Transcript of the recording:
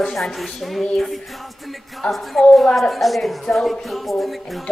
Ashanti Shanice, a whole lot of other dope people and